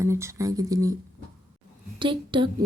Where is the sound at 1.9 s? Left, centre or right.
Right.